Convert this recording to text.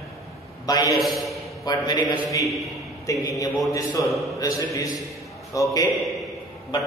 By us. Quite many must be thinking about this one recipes. Okay, but.